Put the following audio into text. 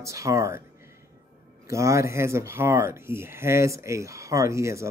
Heart. God has a heart. He has a heart. He has a